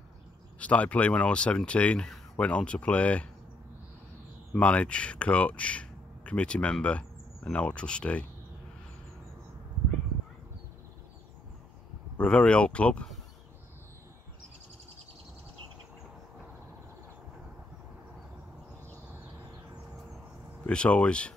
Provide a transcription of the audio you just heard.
Started playing when I was 17, went on to play, manage, coach, committee member, and now a trustee. We're a very old club. But it's always